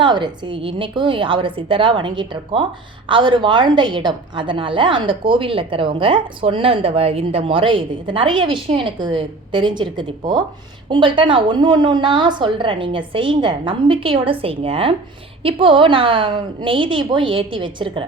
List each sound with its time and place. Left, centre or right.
0.0 s a woman's voice: right